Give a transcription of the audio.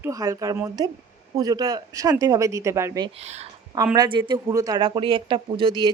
একটু হালকার মধ্যে পুজোটা শান্তিভাবে দিতে পারবে। আমরা যেতে হুড়ো তাড়া করেই একটা পুজো দিয়ে।